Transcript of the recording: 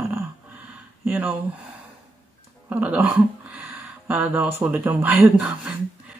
Para daw sulit yung bayad namin.